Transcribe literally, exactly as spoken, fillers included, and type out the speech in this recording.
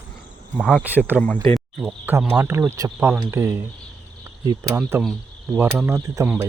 మహాక్షేత్రం అంటే ఒక్క మాటలో చెప్పాలంటే ఈ ప్రాంతం వర్ణనాతీతం.